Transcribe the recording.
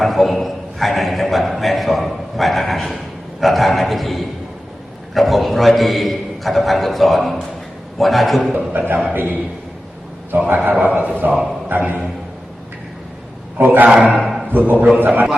มั่นคงภายในจังหวัดแม่ฮ่องสอนฝ่ายทหารประธานในพิธี กระผมร้อยตรีขัตพันธ์บุตรสอน หัวหน้าชุดประจำปี 2562 ดังนี้ โครงการฝึกอบรมสัมมนา